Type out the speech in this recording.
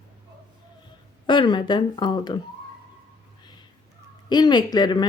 Örmeden aldım. İlmeklerimi